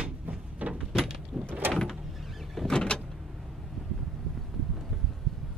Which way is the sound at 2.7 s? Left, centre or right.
Centre.